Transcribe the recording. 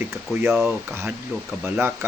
Kakuyaw, kahadlok, kabalaka.